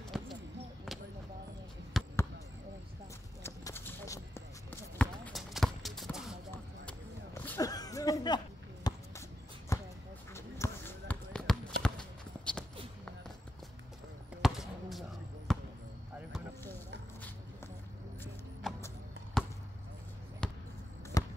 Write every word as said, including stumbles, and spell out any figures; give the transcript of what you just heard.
It's a pit within the bottom of the. It'll stop like every couple hours. Like my dad's in the pool. So like I didn't know.